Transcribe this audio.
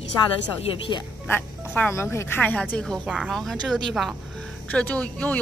底下的小叶片。来，花友们可以看一下这颗花，然后看这个地方，这就又有。